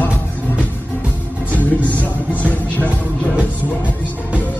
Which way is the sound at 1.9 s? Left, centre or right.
Centre.